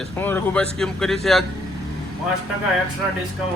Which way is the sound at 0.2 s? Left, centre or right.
Centre.